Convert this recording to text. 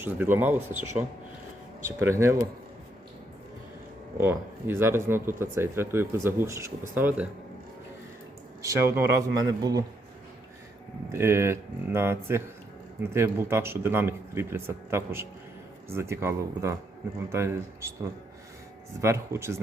Щось відламалося, чи що? Чи перегнило? О, і зараз знову тут оцей. Треба ту якусь заглушечку поставити. Ще одного разу в мене було на тих болтах, що динаміки кріпляться, також затікала вода. Не пам'ятаю, чи то зверху, чи знизу.